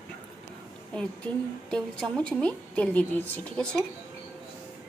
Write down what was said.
এই 3 টেবিল চামচ আমি তেল দিয়ে দিয়েছি, ঠিক আছে।